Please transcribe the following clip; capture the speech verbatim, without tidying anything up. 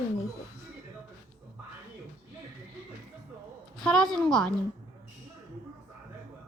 사라지는 거 아님.